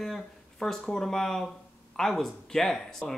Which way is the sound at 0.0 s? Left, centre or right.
Centre.